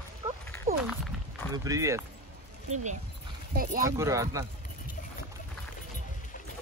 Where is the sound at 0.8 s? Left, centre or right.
Centre.